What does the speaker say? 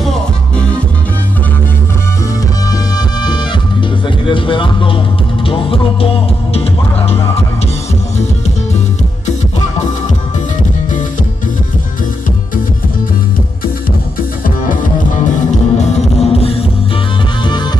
Y te seguiré esperando con Grupo Paradise.